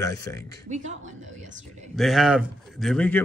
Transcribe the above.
I think. We got one though yesterday. They have, did we get